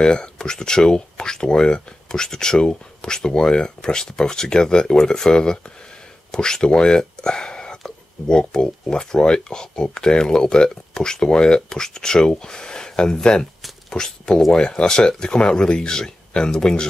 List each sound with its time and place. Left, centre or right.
0.0 s speech: centre